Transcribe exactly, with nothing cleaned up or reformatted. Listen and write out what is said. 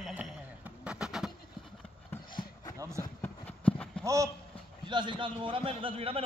Dobře. Hop, Žíla na druhou rameno, na druhý rameno.